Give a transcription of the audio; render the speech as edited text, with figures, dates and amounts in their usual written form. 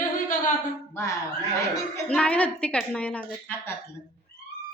नाही होत, तिखट नाही लागत. हातातलं.